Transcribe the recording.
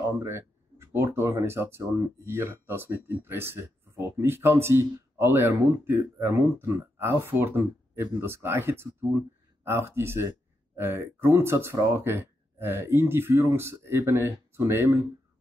Andere Sportorganisationen hier das mit Interesse verfolgen. Ich kann Sie alle ermuntern, auffordern, eben das Gleiche zu tun, auch diese Grundsatzfrage in die Führungsebene zu nehmen.